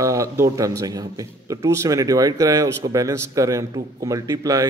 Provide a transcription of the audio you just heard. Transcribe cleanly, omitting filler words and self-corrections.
दो टर्म्स हैं यहाँ पे, तो 2 से मैंने डिवाइड कराया, उसको बैलेंस कर रहे हैं हम 2 को मल्टीप्लाई।